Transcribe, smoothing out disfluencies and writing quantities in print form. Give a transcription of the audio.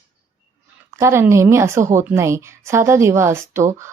कारण नेहमी असं होत नाही. साधा दिवा असतो.